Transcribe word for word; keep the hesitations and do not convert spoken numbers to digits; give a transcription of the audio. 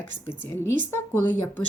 Як спеціаліста, коли я пишу.